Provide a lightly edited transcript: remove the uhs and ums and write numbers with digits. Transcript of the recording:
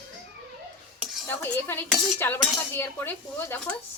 দেখো এখানে কিন্তু চাল বাটাটা দেওয়ার পরে পুরো দেখো।